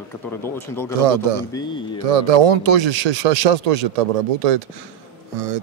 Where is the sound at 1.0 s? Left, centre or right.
Right.